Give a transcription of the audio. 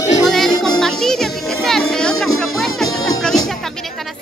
Poder compartir y enriquecerse de otras propuestas que otras provincias también están haciendo.